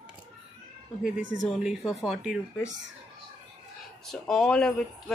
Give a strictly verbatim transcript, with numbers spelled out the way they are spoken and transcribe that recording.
Okay, this is only for forty rupees. So all are with.